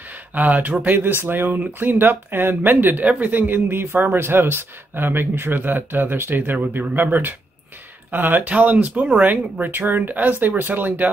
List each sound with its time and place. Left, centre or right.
0.3 s speech: right